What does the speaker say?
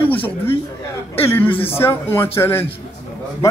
Aujourd'hui et les musiciens ont un challenge.